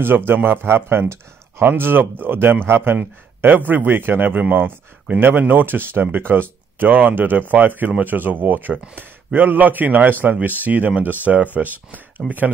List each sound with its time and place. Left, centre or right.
0.3 s speech: right
1.7 s speech: right